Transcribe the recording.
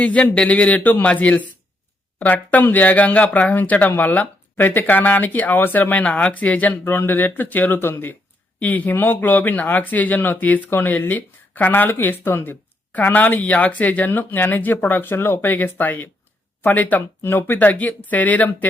Oxygen delivery to muscles. రక్తం వేగంగా ప్రవహించడం వల్ల ప్రతి కణానికి అవసరమైన ఆక్సిజన్ 2 రెట్లు చేరుతుంది. ఈ హిమోగ్లోబిన్ ఆక్సిజన్ను తీసుకొని వెళ్ళి కణాలకు ఇస్తుంది. కణాలు ఈ ఆక్సిజన్ను ఎనర్జీ ప్రొడక్షన్లో ఉపయోగిస్తాయి. ఫలితం నొప్పి తగ్గి శరీరం.